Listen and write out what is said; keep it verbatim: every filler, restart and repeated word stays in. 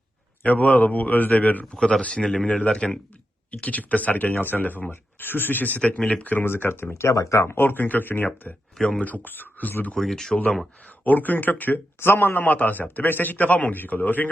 Ya bu arada bu Özdemir bu kadar sinirli minirli derken iki çifte Sergen Yalçın lafım var. Su şişesi tekmeleyip kırmızı kart demek. Ya bak tamam, Orkun Kökçü'nü yaptı. Bir anda çok hızlı bir konu geçişi oldu ama. Orkun Kökçü zamanlama hatası yaptı. Beşiktaş ilk defa on kişi kalıyor. Orkun